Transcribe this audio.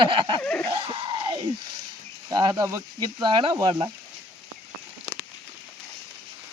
आता बघ किती चांगला वाढला.